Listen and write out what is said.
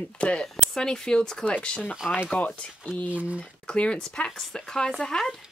The Sunny Fields collection I got in clearance packs that Kaiser had.